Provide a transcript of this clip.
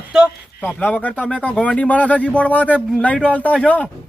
તો? તોપલા વગર તમે કહો ગવંડી મારા છે જી બોર્ડ વાળા તે લાઈટો હાલતા છો.